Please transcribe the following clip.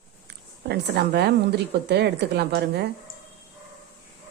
Friends, நம்ம முந்திரி கொத்தை எடுத்துக்கலாம் பாருங்கள்.